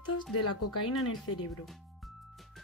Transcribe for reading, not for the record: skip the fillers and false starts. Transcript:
De la cocaína en el cerebro.